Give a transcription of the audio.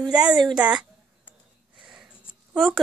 Luna. Welcome.